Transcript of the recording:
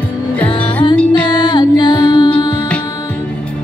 Dahan-dahan lang.